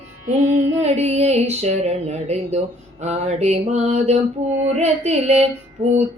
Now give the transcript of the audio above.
உன்னடியை சரணடைந்தோம். ஆடி மாதம் பூரத்திலே.